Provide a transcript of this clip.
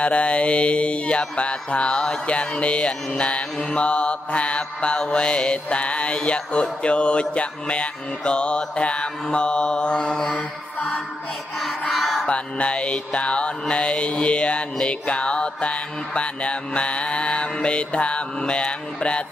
រិយបថោចនានងមោខាបវេតាយឧជោចមង្គោធម្មោបណៃតោនៃយានិកោតាំងបនមាមិធម្មំព្រះ។